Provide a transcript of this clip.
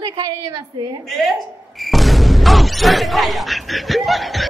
देखाइए वैसे। टेस्ट।